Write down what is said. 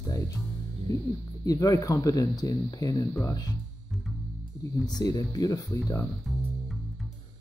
Stage. He's very competent in pen and brush, but you can see they're beautifully done.